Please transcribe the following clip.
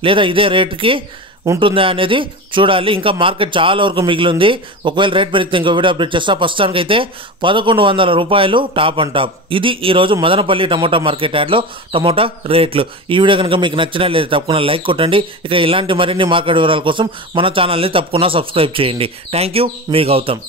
లేదా ఇదే రేటుకి ఉంటుందా అనేది చూడాలి. ఇంకా మార్కెట్ చాలా వరకు మిగిలింది. ఒకవేళ రేట్ పెరిగితే ఇంకో వీడియో అప్డేట్ చేస్తా. ప్రస్తుతానికైతే 1100 రూపాయలు top and top. ఇది ఈరోజు మదనపల్లి టమోటా మార్కెట్ యార్డ్లో టమోటా రేట్లు. ఈ వీడియో కనుక మీకు నచ్చినా లేదా తప్పకుండా లైక్ కొట్టండి. ఇక ఇలాంటి మరిన్ని మార్కెట్ వివరాల కోసం మన ఛానల్ని తప్పకుండా సబ్స్క్రైబ్ చేయండి. Thank you. Me Gautam.